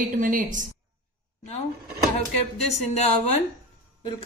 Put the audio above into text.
8 minutes. Now I have kept this in the oven. We'll